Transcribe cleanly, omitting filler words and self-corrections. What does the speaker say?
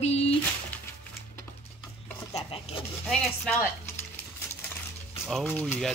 Put that back in. I think I smell it. Oh, you guys.